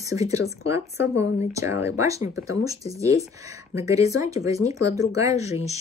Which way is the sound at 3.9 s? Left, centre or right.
Centre.